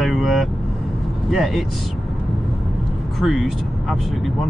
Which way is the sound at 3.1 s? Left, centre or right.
Centre.